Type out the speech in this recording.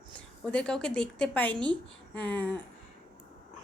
ওদের কাউকে দেখতে পাইনি।